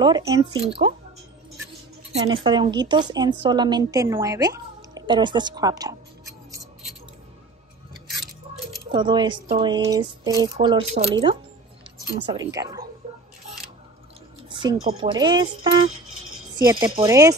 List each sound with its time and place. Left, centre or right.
0.0 s a woman's voice: centre
2.1 s a woman's voice: centre
8.5 s keys jangling: centre
8.9 s a woman's voice: centre
12.4 s a woman's voice: centre
14.5 s a woman's voice: centre